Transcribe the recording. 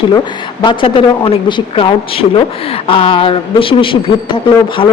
ছিল, বাচ্চাদেরও অনেক বেশি ক্রাউড ছিল। আর বেশি বেশি ভিড় থাকলেও ভালো।